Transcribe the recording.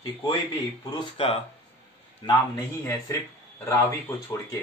कि कोई भी पुरुष का नाम नहीं है, सिर्फ रावी को छोड़ के।